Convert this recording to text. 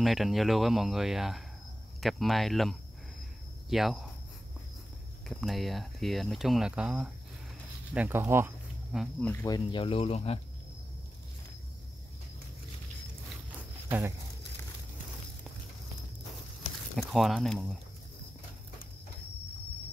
Hôm nay Trịnh giao lưu với mọi người cặp mai lùm giáo. Cặp này thì nói chung là đang có hoa. Mình quên giao lưu luôn ha. Đây là cái hoa nó này mọi người.